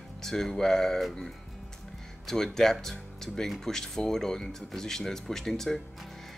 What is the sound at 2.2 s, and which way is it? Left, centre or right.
Speech, centre.